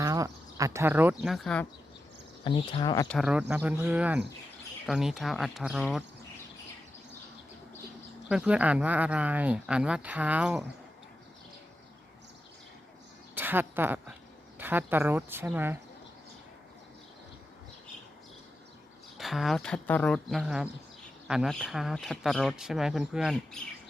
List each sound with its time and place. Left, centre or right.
0.0 s speech: centre
2.4 s speech: left
3.1 s speech: centre
8.3 s speech: centre
13.3 s speech: centre
19.1 s speech: centre